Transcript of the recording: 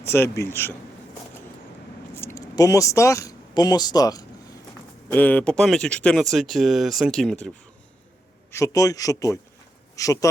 Це більше. По мостах, по пам'яті 14 сантиметрів. Що той, що той. Що та.